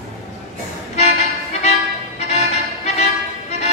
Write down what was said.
(no speech)